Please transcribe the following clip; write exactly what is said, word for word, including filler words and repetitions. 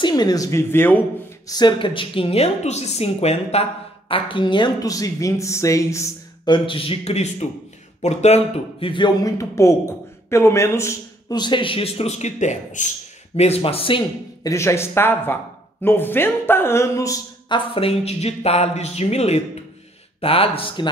Anaxímenes viveu cerca de quinhentos e cinquenta a quinhentos e vinte e seis antes de Cristo. Portanto, viveu muito pouco, pelo menos nos registros que temos. Mesmo assim, ele já estava noventa anos à frente de Tales de Mileto. Tales, que na